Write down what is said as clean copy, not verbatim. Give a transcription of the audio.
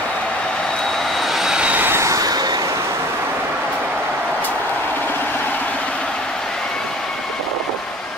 (no speech)